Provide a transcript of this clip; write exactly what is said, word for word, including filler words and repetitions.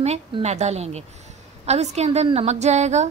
में मैदा लेंगे। अब इसके अंदर नमक जाएगा।